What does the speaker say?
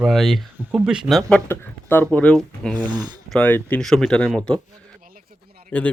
প্রায় খুব বেশি না, বাট তারপরেও প্রায় 300 মিটারের মতো।